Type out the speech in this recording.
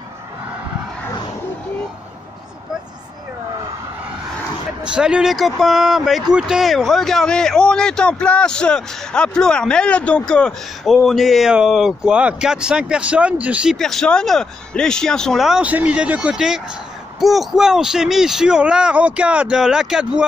Salut les copains, bah écoutez, regardez, on est en place à Ploërmel, donc on est quoi, 4, 5 personnes, 6 personnes, les chiens sont là, on s'est mis des deux côtés. Pourquoi on s'est mis sur la rocade, la 4 voies?